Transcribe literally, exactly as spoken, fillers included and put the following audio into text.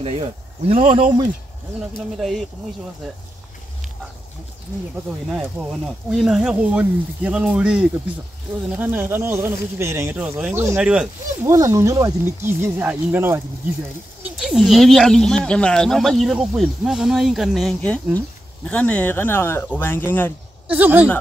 Unyala wona omwisho. Kuna kilomita hii kumwisho wasa. Mwisho mpaka winaye kho wona. Winaye kho wona ndikira nole kabisa. Wose khana khana khana kuchiberenge to so wengo ngali wasa. Bona nonyola wachinikizi yesi ingana wachinikizi. Nikisi yebi anu ingana ngamanyire ko kweli. Ma khana ingana nenge. Nikhane khana obange ngali. Ese.